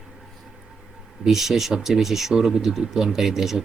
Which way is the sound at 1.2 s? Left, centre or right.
Centre.